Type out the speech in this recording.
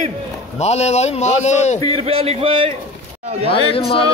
माल है भाई, माल है। 230 रुपया लिख भाई। माल है जी, माल।